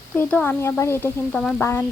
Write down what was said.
তো এই তো আমি আবার এটা কিন্তু আমার বারান্দা।